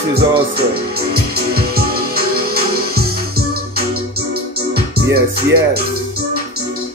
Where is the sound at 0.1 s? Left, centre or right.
Right.